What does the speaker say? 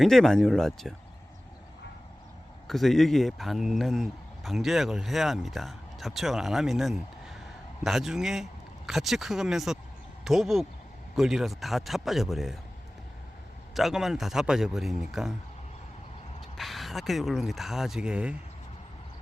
굉장히 많이 올라왔죠. 그래서 여기에 받는 방제약을 해야 합니다. 잡초약을 안 하면은 나중에 같이 크면서 도복을 일어서 다 자빠져 버려요. 자그마한 다 자빠져 버리니까 파랗게 올라온 게 다 저게.